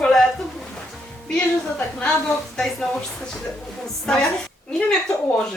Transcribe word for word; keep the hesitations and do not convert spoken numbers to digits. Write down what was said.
Ogóle to bierzesz to tak na bok, tutaj znowu wszystko się ustawia. Nie wiem, jak to ułożyć.